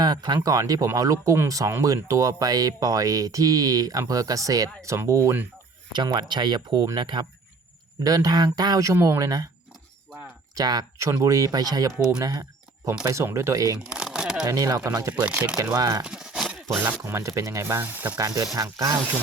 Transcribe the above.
ครั้งก่อนที่ผมเอาลูกกุ้ง 20,000 ตัวไปปล่อยที่อำเภอเกษตรสมบูรณ์ จังหวัดชัยภูมินะครับ เดินทาง 9 ชั่วโมงเลยนะ จากชลบุรีไปชัยภูมินะฮะ ผมไปส่งด้วยตัวเอง และนี่เรากำลังจะเปิดเช็คกันว่า ผลลัพธ์ของมันจะเป็นยังไงบ้าง กับการเดินทาง 9 ชั่วโมง